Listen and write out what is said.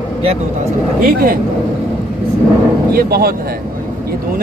Gap होता है sir. ठीक है, ये बहुत है, ये दोनों।